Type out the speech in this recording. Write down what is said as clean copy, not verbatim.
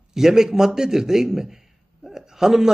Yemek maddedir değil mi? Hanımlar.